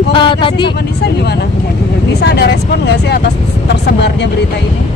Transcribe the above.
Tadi sama Nisa gimana? Nisa ada respon nggak sih atas tersebarnya berita ini?